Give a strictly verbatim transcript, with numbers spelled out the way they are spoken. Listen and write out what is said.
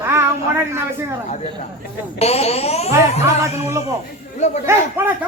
ஆ, அவன் முன்னாடி நான் வச்சுக்கிறேன். காப்பாத்தணும், உள்ள போ. உள்ள போட்டா. ஏய், போடா.